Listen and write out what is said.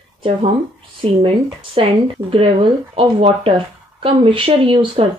जब हम cement, sand, gravel और वाटर का मिक्सचर यूज करते।